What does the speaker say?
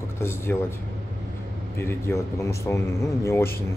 Как-то сделать, переделать, потому что он, ну, не очень.